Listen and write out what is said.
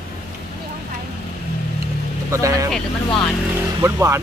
ตะแดง มันเผ็ดหรือมันหวาน หวานหวาน